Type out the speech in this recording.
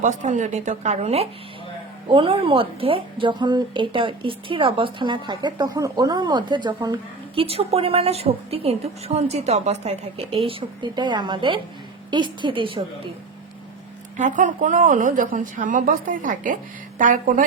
অবস্থানজনিত কারণে অণুর মধ্যে যখন এটা স্থির অবস্থানে থাকে, তখন অণুর মধ্যে যখন কিছু পরিমাণে শক্তি কিন্তু সঞ্চিত অবস্থায় থাকে, এই শক্তিটাই আমাদের স্থিতি শক্তি। এখন কোনো অণু যখন সাম্যাবস্থায় থাকে, তার কোনো